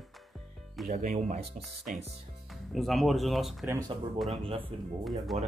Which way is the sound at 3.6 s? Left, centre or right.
Centre.